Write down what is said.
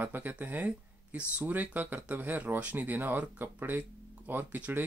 महात्मा कहते हैं कि सूर्य का कर्तव्य है रोशनी देना और कपड़े और किचड़े।